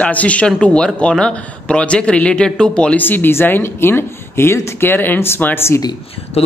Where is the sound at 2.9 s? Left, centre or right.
Left.